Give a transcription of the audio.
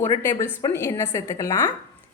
1 table spoon எண்ணெய் சேர்த்துக்கலாம்.